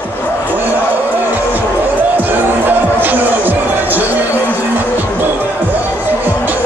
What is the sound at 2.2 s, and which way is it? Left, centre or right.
Music, right.